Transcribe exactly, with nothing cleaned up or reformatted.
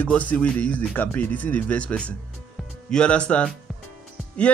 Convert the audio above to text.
Lagos State wey dey use the campaign, the thing dey vex person. You understand?